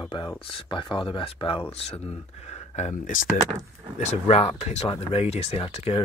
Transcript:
Belts, by far the best belts, and it's a wrap. It's like the radius they had to go.